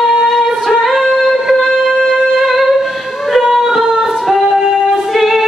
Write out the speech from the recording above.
Doubles first.